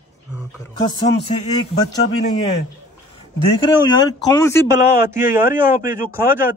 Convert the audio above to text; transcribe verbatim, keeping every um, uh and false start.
ना करो। कसम से एक बच्चा भी नहीं है। देख रहे हो यार, कौन सी बला आती है यार यहाँ पे जो खा जाती।